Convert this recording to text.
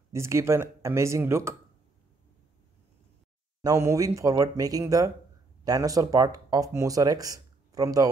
This gives an amazing look. Now moving forward, making the dinosaur part of Mosarex from the